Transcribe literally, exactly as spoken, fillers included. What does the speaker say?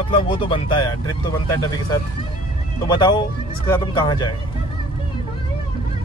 मतलब वो तो बनता है यार, ट्रिप तो बनता है टबी के साथ। तो बताओ इसके साथ हम कहाँ जाएं?